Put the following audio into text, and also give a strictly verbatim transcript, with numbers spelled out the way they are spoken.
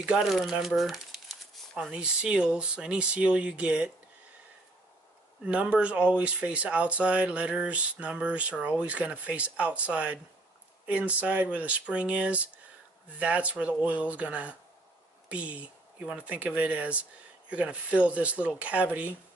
You gotta remember on these seals, any seal you get, numbers always face outside, letters, numbers are always gonna face outside. Inside where the spring is, that's where the oil is gonna be. You wanna think of it as you're gonna fill this little cavity.